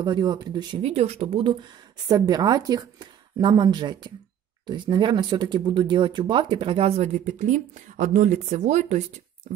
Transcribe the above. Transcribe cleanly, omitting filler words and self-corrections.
Говорила в предыдущем видео, что буду собирать их на манжете. То есть, наверное, все-таки буду делать убавки, провязывать две петли одной лицевой, то есть.